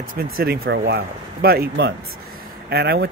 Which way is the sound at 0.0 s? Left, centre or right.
Right.